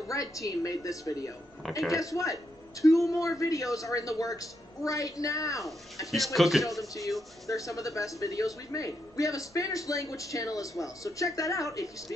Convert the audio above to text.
Red team made this video. Okay. And guess what? Two more videos are in the works right now. I can't wait to show them to you. They're some of the best videos we've made. We have a Spanish language channel as well, so check that out if you speak.